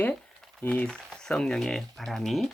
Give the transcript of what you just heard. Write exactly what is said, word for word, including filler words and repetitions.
이 성령의 바람이.